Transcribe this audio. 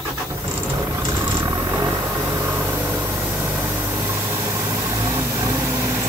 (no speech)